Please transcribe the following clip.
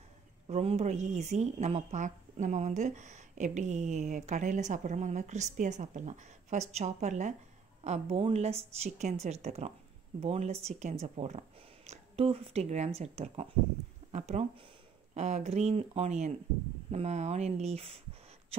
ரொம்ப ஈஸி. நம்ம வந்து எப்படி கடையில் சாப்பிட்றோமோ அந்த மாதிரி கிறிஸ்பியாக சாப்பிட்லாம். ஃபஸ்ட் சாப்பரில் போன்லெஸ் சிக்கன்ஸ் எடுத்துக்கிறோம். போன்லெஸ் சிக்கன்ஸை போடுறோம். 250 கிராம்ஸ் எடுத்துருக்கோம். அப்புறம் க்ரீன் ஆனியன், நம்ம ஆனியன் லீஃப்.